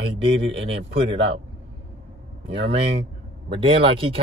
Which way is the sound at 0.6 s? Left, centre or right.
Right.